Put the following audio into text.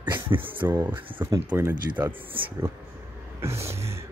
Sto un po' in agitazione.